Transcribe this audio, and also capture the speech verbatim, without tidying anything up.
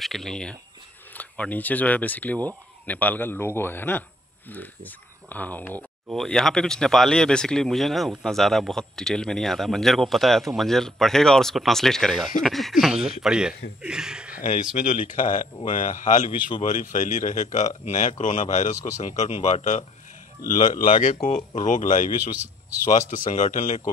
मुश्किल नहीं है। और नीचे जो है बेसिकली वो नेपाल का लोगो है ना। हाँ वो तो यहाँ पे कुछ नेपाली है बेसिकली, मुझे ना उतना ज़्यादा बहुत डिटेल में नहीं आता, मंजर को पता है तो मंजर पढ़ेगा और उसको ट्रांसलेट करेगा। मंजर पढ़िए। इसमें जो लिखा है, हाल विश्वभरि फैलिरहेका नयाँ कोरोना भाइरसको सङ्कटबाट लागेको रोगलाई विश्व स्वास्थ्य सङ्गठनले।